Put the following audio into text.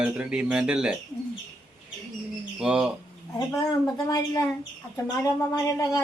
ഓരോരുത്തരുടെ ഡിമാൻഡ് അല്ലേ ഇപ്പോ. അതിപ്പോ അമ്മത്തമാരില്ല, അച്ഛന്മാരും അമ്മമാരെല്ലാം.